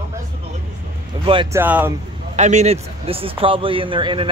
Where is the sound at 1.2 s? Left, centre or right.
Right.